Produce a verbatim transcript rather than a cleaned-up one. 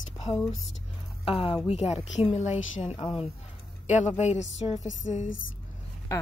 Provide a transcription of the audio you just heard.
Post. Uh, we got accumulation on elevated surfaces.